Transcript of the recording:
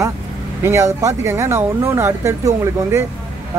நீங்கள் அதை பார்த்துக்கங்க. நான் ஒன்று ஒன்று அடுத்தடுத்து உங்களுக்கு வந்து.